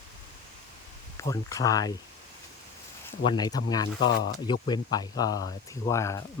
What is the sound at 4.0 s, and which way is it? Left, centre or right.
Speech, left.